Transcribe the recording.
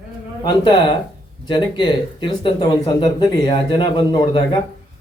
ಅಂತ ಜನಕ್ಕೆ ತಿಳಿಸಿದಂಥ ಒಂದು ಸಂದರ್ಭದಲ್ಲಿ ಆ ಜನ ಬಂದು ನೋಡಿದಾಗ.